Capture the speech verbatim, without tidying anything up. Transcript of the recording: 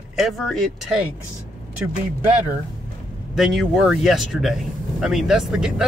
Whatever it takes to be better than you were yesterday. I mean, that's the, that's